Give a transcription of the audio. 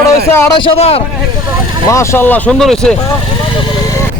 হয়েছে 28,000। মাশাআল্লাহ, সুন্দর হয়েছে।